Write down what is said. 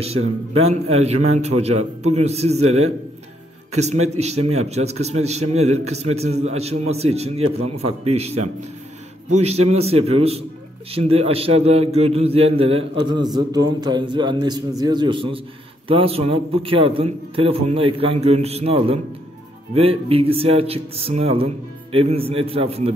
Kardeşlerim, ben Ercüment Hoca. Bugün sizlere kısmet işlemi yapacağız. Kısmet işlemi nedir? Kısmetinizin açılması için yapılan ufak bir işlem. Bu işlemi nasıl yapıyoruz? Şimdi aşağıda gördüğünüz yerlere adınızı, doğum tarihinizi ve anne isminizi yazıyorsunuz. Daha sonra bu kağıdın telefonla ekran görüntüsünü alın ve bilgisayar çıktısını alın. Evinizin etrafında